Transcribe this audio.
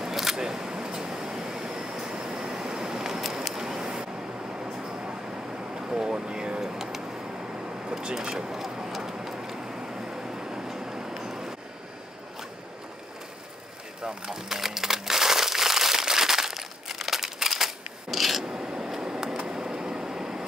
安い。豆乳こっちにしようかな。枝豆。